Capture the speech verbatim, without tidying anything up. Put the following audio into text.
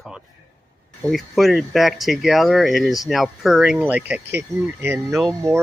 We've put it back together. It is now purring like a kitten and no more.